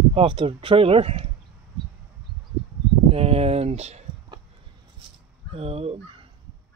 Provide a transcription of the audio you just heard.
Off the trailer, and